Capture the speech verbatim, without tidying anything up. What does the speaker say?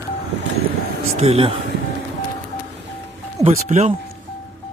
Стеля без плям.